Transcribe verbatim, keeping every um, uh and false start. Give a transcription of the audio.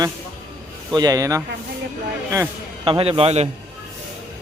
ตัวใหญ่เลยเนาะ ทำให้เรียบร้อยเลย เออทำให้เรียบร้อยเลย